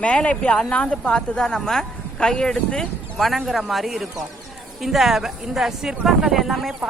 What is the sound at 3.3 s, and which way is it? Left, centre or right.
Speech, centre.